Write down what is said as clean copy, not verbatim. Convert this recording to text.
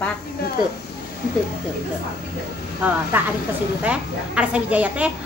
Henteu. Henteu, henteu, henteu. Oh, tah ari ke situ teh, Arsa Wijaya teh.